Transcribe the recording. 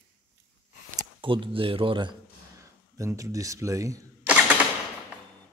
Cod de eroare pentru display.